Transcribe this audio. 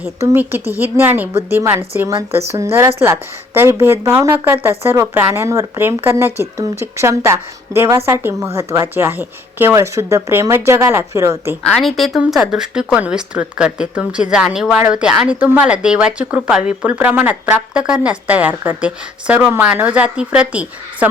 तुम्ही कितीही ज्ञानी, बुद्धिमान, श्रीमंत, सुंदर असलात तरी भेदभाव न करता सर्व प्राण्यांवर प्रेम करण्याची तुमची क्षमता देवासाठी महत्त्वाची आहे. केवळ शुद्ध प्रेमच जगाला फिरवते आणि ते तुमचा दृष्टिकोन विस्तृत करते, तुमची जाणीव वाढवते आणि तुम्हाला देवाची कृपा विपुल प्रमाणात प्राप्त करण्यास तयार करते. सर्व मानवजातीप्रती.